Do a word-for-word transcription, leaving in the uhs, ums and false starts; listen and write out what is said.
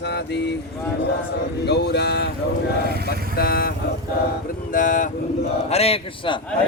ఆది గౌర భక్త బృంద. హరే కృష్ణ.